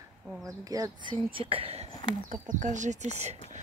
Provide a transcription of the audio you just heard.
Вот гиацинтик. Ну-ка покажитесь.